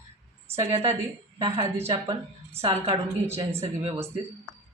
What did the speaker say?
सगळ्यात आधी ह्या हळदीची आपण साल काढून घ्यायची आहे सगळी व्यवस्थित.